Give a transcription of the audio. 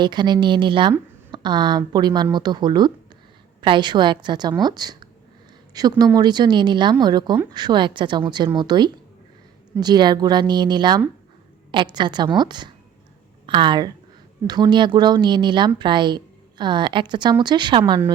এখানে নিয়ে নিলাম পরিমাণ মতো হলুদ, প্রায় 1.25 চা চামচ। শুকনো মরিচও নিয়ে নিলাম ওরকম 1.25 চা চামচের মতোই। জিরার গুঁড়া নিয়ে নিলাম 1 চা চামচ। আর ধনিয়া গুঁড়াও নিয়ে নিলাম প্রায় 1 চা চামচের সামান্য।